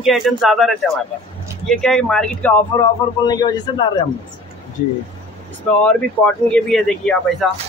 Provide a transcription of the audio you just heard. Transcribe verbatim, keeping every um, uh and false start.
के आइटम ज़्यादा रहते हैं हमारे पास। ये क्या है, मार्केट का ऑफर ऑफर बोलने की वजह से डाल रहे हैं हम। जी। इसमें और भी कॉटन के भी है, देखिए आप ऐसा।